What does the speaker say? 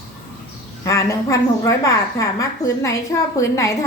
ค่ะ1,600 บาทค่ะ มักผืนไหนชอบผืนไหน